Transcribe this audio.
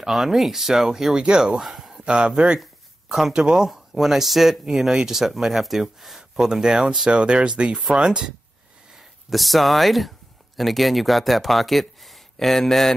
On me. So here we go. Very comfortable. When I sit, you know, you just might have to pull them down. So there's the front, the side, and again, you've got that pocket. And then